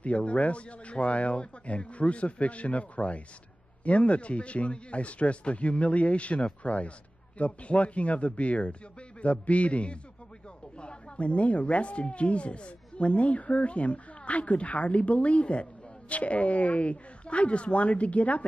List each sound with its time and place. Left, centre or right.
0.0 s speech: left